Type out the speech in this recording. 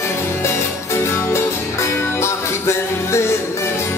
I'm keeping thin.